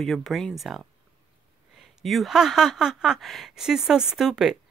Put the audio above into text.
Your brains out. You ha ha ha ha. She's so stupid.